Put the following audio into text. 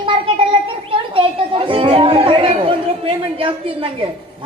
Market ಎಲ್ಲ ತಿರ್ಗ್ತಿ ಹೊಡಿತೆ. ಬಂದ್ರು payment ಜಾಸ್ತಿ ಇದ್ ನಂಗೆ.